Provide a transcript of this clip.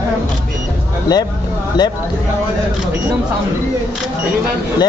Left, left. एकदम सामने।